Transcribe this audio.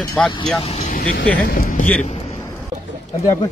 बात किया। देखते हैं ये रिपोर्ट। आपका।